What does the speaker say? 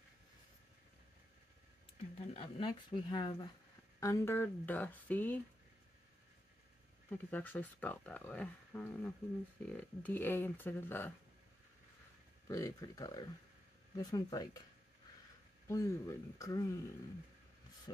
And then up next we have Under the Sea. I think it's actually spelled that way. I don't know if you can see it. D-A instead of the. Really pretty color. This one's like blue and green. So